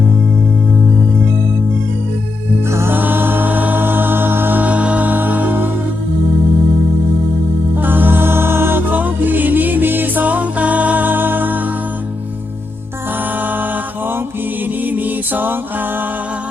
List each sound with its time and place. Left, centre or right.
2.6 s music: right
2.9 s music: right
7.8 s music: right
13.4 s music: right
14.8 s music: right